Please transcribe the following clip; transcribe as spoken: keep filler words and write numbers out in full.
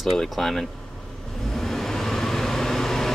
Slowly climbing.